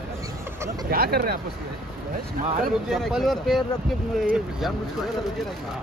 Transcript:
क्या कर रहे हैं आपस में? चप्पल वर पैर रख के।